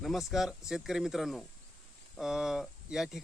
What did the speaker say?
नमस्कार शेतकरी मित्रांनो, या ठिकाणी.